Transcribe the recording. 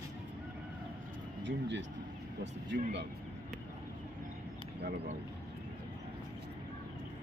Zoom చేస్తే వస్తుంది, Zoom లాగా చాలా బాగుంది.